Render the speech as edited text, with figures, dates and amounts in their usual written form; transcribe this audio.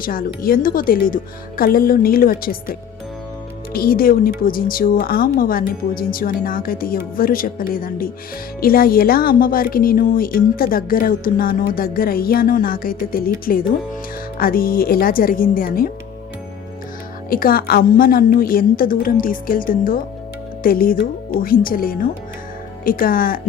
చాలు ఎందుకో తెలీదు, కళ్ళల్లో నీళ్ళు వచ్చేస్తాయి. ఈ దేవుణ్ణి పూజించు, ఆ అమ్మవారిని పూజించు అని నాకైతే ఎవ్వరూ చెప్పలేదండి. ఇలా ఎలా అమ్మవారికి నేను ఇంత దగ్గర అవుతున్నానో, దగ్గర అయ్యానో నాకైతే తెలియట్లేదు అది ఎలా జరిగింది అని. ఇక అమ్మ నన్ను ఎంత దూరం తీసుకెళ్తుందో తెలీదు, ఊహించలేను. ఇక.